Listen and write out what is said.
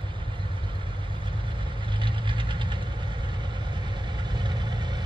(no speech)